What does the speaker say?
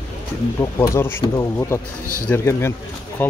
Бирок базар ушундай болуп атат. Сиздерге мен.